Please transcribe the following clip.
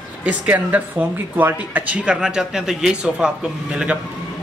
इसके अंदर फोम की क्वालिटी अच्छी करना चाहते हैं तो यही सोफ़ा आपको मिलेगा।